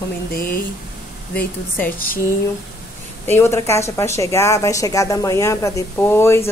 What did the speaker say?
Encomendei, veio tudo certinho. Tem outra caixa para chegar, vai chegar da manhã para depois.